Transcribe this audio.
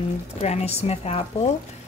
Granny Smith apple.